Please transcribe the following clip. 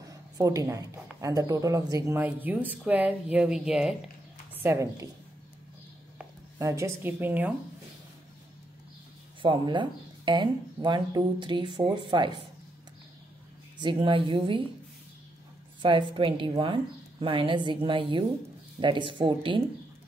49, and the total of sigma u square, here we get 70. Now just keep in your formula n 1 2 3 4 5, sigma uv 521 minus sigma u, that is 14.